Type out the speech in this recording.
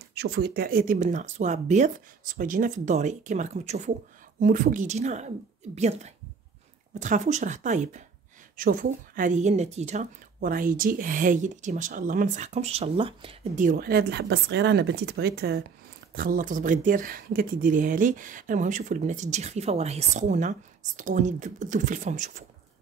شوفوا يطيب لنا سواء بيض سواء يجينا في ال doré كيما راكم تشوفوا، ومن الفوق يجينا بيض، ما تخافوش راه طايب. شوفوا هذه هي النتيجة، وراه يجي هايل، يجي ما شاء الله. ما ننصحكمش ان شاء الله ديروا على هذه الحبة الصغيرة. أنا بنتي تبغي تخلط وتبغي دير، قالت لي ديريها لي. المهم شوفوا البنات تجي خفيفة وراهي سخونة، صدقوني تذوب في الفم. شوفوا.